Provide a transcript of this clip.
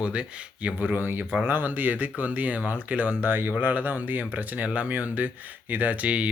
போது இவெல்லாம் வந்து எதுக்கு வந்து என் வாழ்க்கையில் வந்தா, இவளால் தான் வந்து என் பிரச்சனை எல்லாமே வந்து இதாச்சு.